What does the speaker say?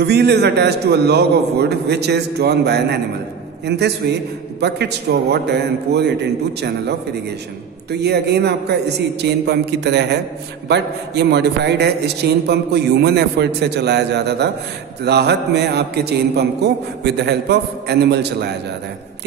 The wheel is attached to a log of wood which is drawn by an animal. In this way, buckets draw water and pour it into channel of irrigation. तो ये again आपका इसी chain pump की तरह है, but ये modified है। इस चेन पंप को ह्यूमन एफर्ट से चलाया जा रहा था, राहत में आपके चेन पंप को with the help of animal चलाया जा रहा है।